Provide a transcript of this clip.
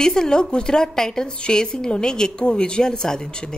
సీజన్లో గుజరాత్ టైటన్స్ చేసింగ్లోనే ఎక్కువ విజయాలు సాధించింది.